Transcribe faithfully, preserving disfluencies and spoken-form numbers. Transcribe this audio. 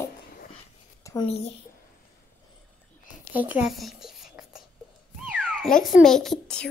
Twenty-eight. Eight, sixty, sixty. Let's make it two.